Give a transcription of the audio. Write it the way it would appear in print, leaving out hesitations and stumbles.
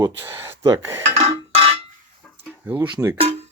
От, так. Глушник.